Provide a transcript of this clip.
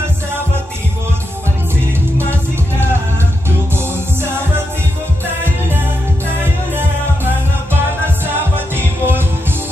Sa Batibot, pansin masigla. Doon sa Batibot, tayo na, mga bata sa Batibot.